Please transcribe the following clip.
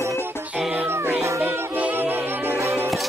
Everything here is.